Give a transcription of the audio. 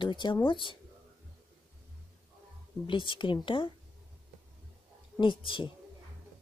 2 চামচ ব্লিচ ক্রিমটা নিচ্ছি।